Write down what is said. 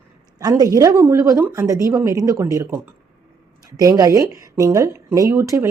அந்த இரவு முழுவதும் அந்த தீபம் எரிந்து கொண்டிருக்கும். தேங்காயில் நீங்கள் நெய் ஊற்றி.